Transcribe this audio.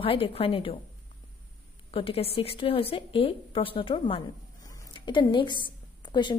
বহাই দেখুৱাই নিদিওঁ। গতিকে 6টোৱে হৈছে এই প্ৰশ্নটোৰ মান। এতিয়া নেক্সট কুৱেশ্যন।